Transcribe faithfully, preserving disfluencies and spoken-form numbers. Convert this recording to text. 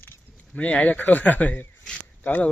મને હારે ખવડાવે. ચાલો.